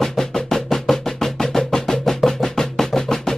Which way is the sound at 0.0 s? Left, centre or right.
Centre.